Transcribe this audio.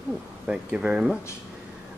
Thank you very much.